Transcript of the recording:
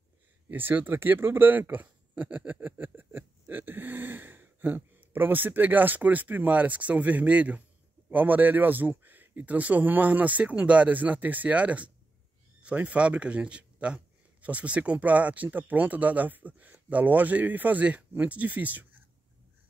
Esse outro aqui é pro branco. Para você pegar as cores primárias, que são o vermelho, o amarelo e o azul, e transformar nas secundárias e nas terciárias, só em fábrica, gente, tá? Só se você comprar a tinta pronta da loja e fazer. Muito difícil.